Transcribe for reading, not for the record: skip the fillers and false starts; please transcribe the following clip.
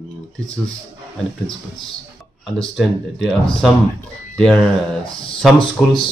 Teachers and principals understand that there are some schools.